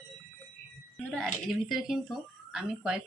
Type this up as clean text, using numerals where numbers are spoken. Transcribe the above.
বন্ধুরা, আর এর ভিতরে কিন্তু আমি কয়েক